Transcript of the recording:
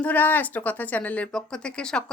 বন্ধুরা, অ্যাস্ট্রোকথা চ্যানেলের পক্ষ থেকে সকল।